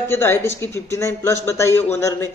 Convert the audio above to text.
तो हाइट इसकी 59 प्लस बताई है ओनर ने।